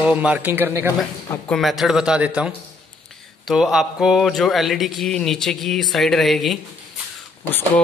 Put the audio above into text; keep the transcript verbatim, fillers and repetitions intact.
तो मार्किंग करने का मैं आपको मेथड बता देता हूँ। तो आपको जो L E D की नीचे की साइड रहेगी उसको।